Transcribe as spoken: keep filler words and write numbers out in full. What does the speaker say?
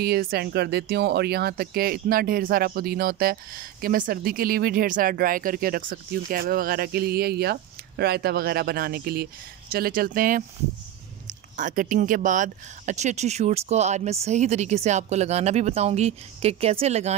ये सेंड कर देती हूँ। और यहाँ तक कि इतना ढेर सारा पुदीना होता है कि मैं सर्दी के लिए भी ढेर सारा ड्राई करके रख सकती हूँ, कहवे वगैरह के लिए या रायता वगैरह बनाने के लिए। चले चलते हैं कटिंग के बाद अच्छी अच्छी शूट्स को आज मैं सही तरीके से आपको लगाना भी बताऊंगी कि कैसे लगाएं।